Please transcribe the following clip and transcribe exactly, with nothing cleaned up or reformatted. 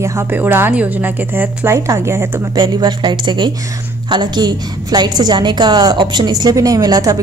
यहाँ पे उड़ान योजना के तहत फ़्लाइट आ गया है, तो मैं पहली बार फ़्लाइट से गई। हालांकि फ़्लाइट से जाने का ऑप्शन इसलिए भी नहीं मिला था।